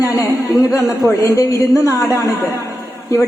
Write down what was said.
ഞാൻ ഇങ്ങോട്ട് വന്നപ്പോൾ എന്റെ വിരുന്ന് നാടാണിത്. ഇവിടെ.